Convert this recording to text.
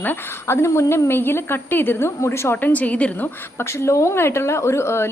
അതിന് മുന്നേ മെയ്യിൽ കട്ട് ചെയ്തിരുന്നു, മുടി ഷോർട്ടൺ ചെയ്തിരുന്നു. പക്ഷെ ലോങ് ആയിട്ടുള്ള ഒരു